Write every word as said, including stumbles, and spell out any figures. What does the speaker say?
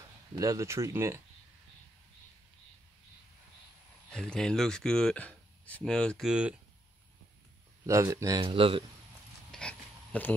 Leather treatment. Everything looks good. Smells good. Love it, man. Love it. Nothing.